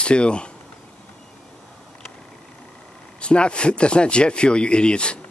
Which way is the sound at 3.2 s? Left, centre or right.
Left.